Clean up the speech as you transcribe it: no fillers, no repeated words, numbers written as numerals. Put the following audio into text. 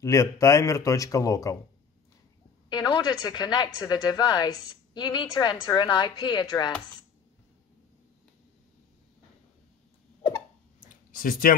ledtimer.local. In order to connect to the device, you need to enter an IP address. Система.